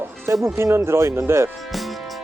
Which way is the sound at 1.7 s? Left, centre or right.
Centre.